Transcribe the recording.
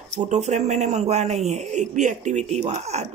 Photo frame मैंने मंगवाया नहीं है। एक भी एक्टिविटी वहाँ।